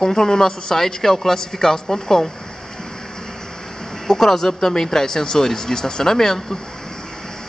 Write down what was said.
Encontram no nosso site, que é o classificarros.com. O CrossUp também traz sensores de estacionamento.